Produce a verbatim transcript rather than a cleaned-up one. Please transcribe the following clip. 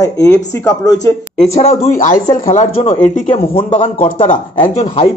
AFC cup রয়েছে। এছাড়াও দুই আইএসএল খেলার জন্য এটিকে মোহনবাগান কর্তারা একজন হাই।